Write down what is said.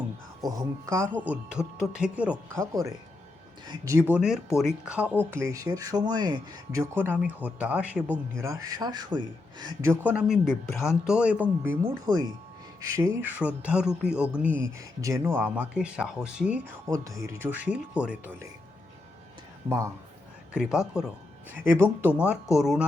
অহংকার ও উদ্ধত্ত থেকে রক্ষা করে। জীবনের পরীক্ষা ও ক্লেশের সময়ে যখন আমি হতাশ এবং নিরাশ্বাস হই, যখন আমি বিভ্রান্ত এবং বিমূঢ় হই, সেই শ্রদ্ধারূপী অগ্নি যেন আমাকে সাহসী ও ধৈর্যশীল করে তোলে। মা, কৃপা করো এবং তোমার করুণা।